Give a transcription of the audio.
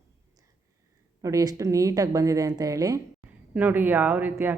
ನೋಡಿ ಎಷ್ಟು ನೀಟಾಗಿ ಬಂದಿದೆ ಅಂತ ಹೇಳಿ. ನೋಡಿ ಯಾವ ರೀತಿ.